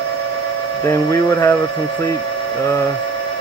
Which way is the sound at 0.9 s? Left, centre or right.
Centre.